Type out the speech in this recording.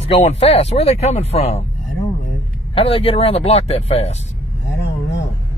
Going fast. Where are they coming from? I don't know. How do they get around the block that fast? I don't know.